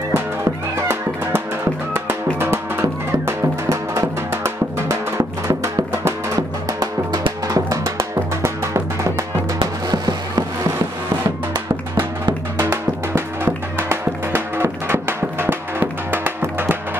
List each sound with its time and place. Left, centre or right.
2.0 s music: right
6.3 s music: right
9.6 s a sound: right
12.5 s music: right